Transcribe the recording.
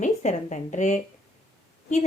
சிறந்தன்று. இது.